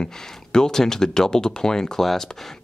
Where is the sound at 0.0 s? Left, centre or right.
Centre.